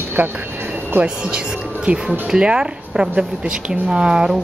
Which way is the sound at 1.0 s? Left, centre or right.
Right.